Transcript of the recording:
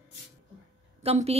Complete.